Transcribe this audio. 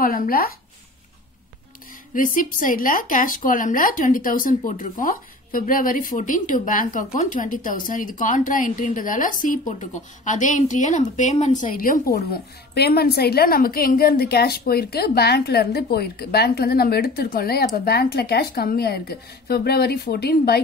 காலம்ல receipt சைட்ல cash காலம்ல 20,000 போட்டிருக்கோம். February 14 to bank account 20,000. இது கான்ட்ரா என்ட்ரின்றதால சி போட்டிருக்கோம். அதே என்ட்ரியை நம்ம பேமெண்ட் சைட்லயும் போடுவோம். பேமெண்ட் சைட்ல நமக்கு எங்க இருந்து கேஷ் போயிருக்கு? பேங்க்ல இருந்து போயிருக்கு. பேங்க்ல இருந்து நம்ம எடுத்திருக்கோம் இல்லையா? அப்ப பேங்க்ல கேஷ் கம்மியா இருக்கு. February 14 by.